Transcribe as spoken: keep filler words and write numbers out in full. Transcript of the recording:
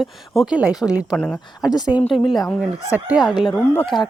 Okay, லைஃப்பை lead பண்ணுங்கள். At the same time இல்லை, அவங்க எனக்கு செட்டே ஆகலை, ரொம்ப கேரக்டர்.